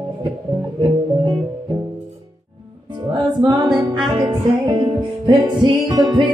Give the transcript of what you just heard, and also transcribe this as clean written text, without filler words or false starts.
Was more than I could take. Pretty, but pretty.